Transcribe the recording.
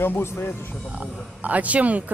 Он будет стоять еще там долго. А чем